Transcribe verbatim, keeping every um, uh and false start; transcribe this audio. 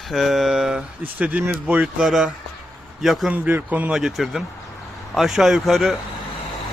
Ee, istediğimiz boyutlara yakın bir konuma getirdim. Aşağı yukarı.